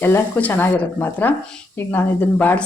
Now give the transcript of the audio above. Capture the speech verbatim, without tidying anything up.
ಎಲ್ಲದಕ್ಕೂ ಚೆನ್ನಾಗಿರುತ್ತೆ ಮಾತ್ರ. ಈಗ ನಾನು ಇದನ್ನು ಬಾಡಿಸ್.